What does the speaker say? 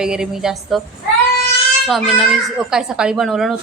वगैरे मी जास्त स्वामींना मी काय सकाळी बनवलं नव्हतं.